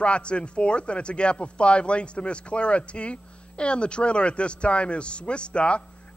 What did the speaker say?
Trots in fourth, and it's a gap of 5 lengths to Miss Clara T. And the trailer at this time is Swista.